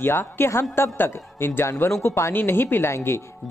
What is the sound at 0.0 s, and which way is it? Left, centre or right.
Speech, left.